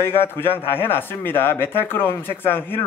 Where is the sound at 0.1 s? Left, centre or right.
Left.